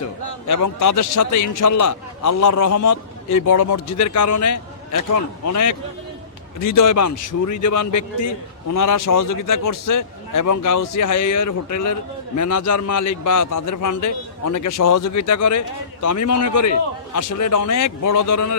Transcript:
এবং তাদের সাথে ইনশাল্লাহ আল্লাহর রহমত এই বড় মসজিদের কারণে এখন অনেক হৃদয়বান সুহৃদয়বান ব্যক্তি ওনারা সহযোগিতা করছে এবং গাউসিয়া হাইওয়ের হোটেলের ম্যানেজার মালিক বা তাদের ফান্ডে অনেকে সহযোগিতা করে। তো আমি মনে করি আসলে এটা অনেক বড় ধরনের।